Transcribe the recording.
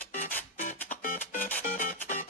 (no speech)